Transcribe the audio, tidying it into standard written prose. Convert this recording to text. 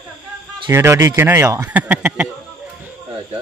Chỉ đó đi cái này rồi.